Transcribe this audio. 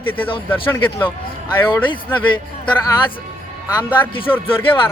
तेथे जाऊन दर्शन घेतलं. एवढीच नव्हे तर आज आमदार किशोर जोरगेवार.